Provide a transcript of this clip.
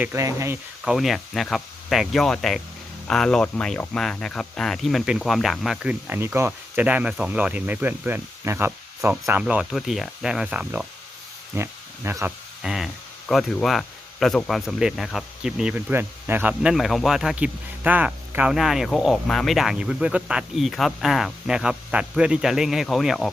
แกล้งให้เขาเนี่ยนะครับแตกยอดแตก หลอดใหม่ออกมานะครับที่มันเป็นความด่างมากขึ้น อันนี้ก็จะได้มา 2 หลอดเห็นไหมเพื่อนเพื่อนนะครับ2 3หลอดทั่วทีได้มา 3 หลอด เนี่ยนะครับ ก็ถือว่าประสบความสำเร็จนะครับคลิปนี้เพื่อนๆนะครับ นั่นหมายความว่าถ้าคราวหน้าเนี่ยเขาออกมาไม่ด่างอีกเพื่อนๆก็ตัดอีกครับนะครับตัดเพื่อที่จะเร่งให้เขาเนี่ยออก